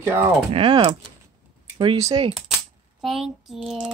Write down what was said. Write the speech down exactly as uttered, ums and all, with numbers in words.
Cow. Yeah. What do you say? Thank you.